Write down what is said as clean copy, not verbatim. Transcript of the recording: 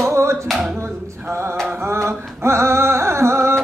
자는 자.